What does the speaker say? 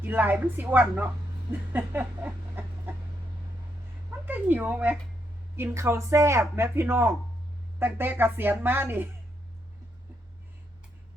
กินหลายมันสิอ้วนเนาะ มันก็หิวแหม กินข้าวแซ่บแหมพี่น้อง ตั้งแต่เกษียณมานี่